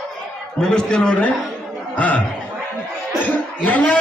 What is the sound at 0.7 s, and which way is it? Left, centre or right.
A man's voice, centre.